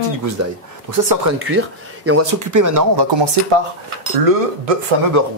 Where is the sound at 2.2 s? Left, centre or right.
Right.